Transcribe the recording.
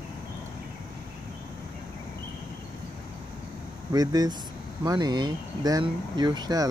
With this money, then you shall.